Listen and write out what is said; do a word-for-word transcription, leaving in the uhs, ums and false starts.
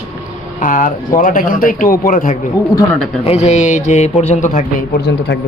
আর গলাটা কিন্তু একটু উপরে থাকবে, উঠানো টাইপের। এই যে এই যে এই পর্যন্ত থাকবে, এই পর্যন্ত থাকবে।